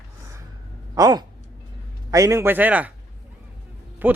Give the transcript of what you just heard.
เอาไอ้หนึ่งไปใส่ล่ะ